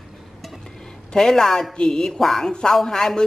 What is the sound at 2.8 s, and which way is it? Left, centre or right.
Speech, centre.